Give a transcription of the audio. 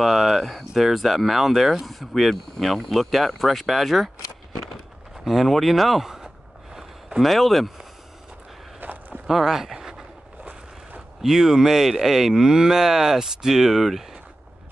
But there's that mound there we had, you know, looked at, fresh badger. And what do you know? Nailed him. All right. You made a mess, dude.